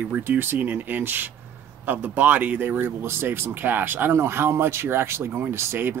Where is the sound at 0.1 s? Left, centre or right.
Right.